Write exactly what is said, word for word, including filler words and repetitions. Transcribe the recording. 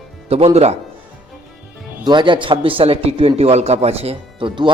তো বন্ধুরা, দু হাজার ছাব্বিশ সালে T twenty world cup আছে, তো দু।